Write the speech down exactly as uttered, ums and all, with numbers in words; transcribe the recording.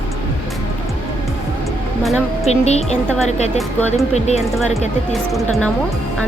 మనం పిండి ఎంతవరకు అయితే, గోధుమ పిండి ఎంతవరకు అయితే తీసుకుంటున్నామో.